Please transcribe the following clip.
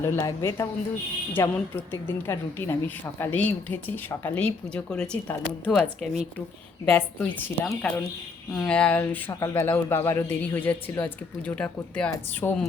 লাগবে। তা বন্ধু, যেমন প্রত্যেক দিনকার রুটিন, আমি সকালেই উঠেছি, সকালেই পুজো করেছি। তার মধ্যেও আজকে আমি একটু ব্যস্তই ছিলাম, কারণ সকালবেলা ওর বাবারও দেরি হয়ে যাচ্ছিলো আজকে পুজোটা করতে। আজ।